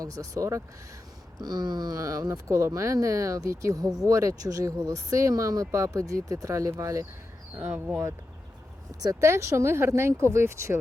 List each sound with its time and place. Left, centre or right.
0.0 s speech: right
1.4 s speech: right
7.5 s speech: centre
9.2 s speech: right